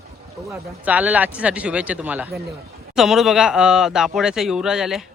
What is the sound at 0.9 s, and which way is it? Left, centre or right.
Speech, centre.